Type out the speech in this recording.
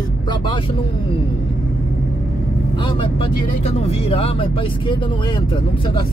Pra baixo não... Ah, mas pra direita não vira. Ah, mas pra esquerda não entra. Não precisa dar.